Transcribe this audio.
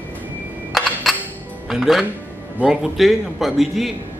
And then bawang putih 4 biji.